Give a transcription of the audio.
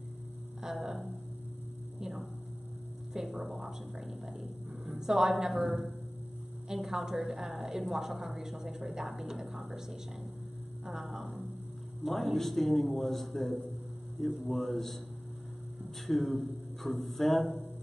a, favorable option for anybody. So I've never encountered in Washoe Congregational Sanctuary that being the conversation. My understanding was that it was to prevent